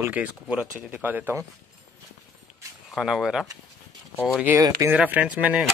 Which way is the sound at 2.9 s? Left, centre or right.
Centre.